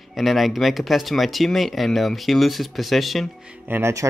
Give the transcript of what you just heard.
And then I make a pass to my teammate, and he loses possession, and I try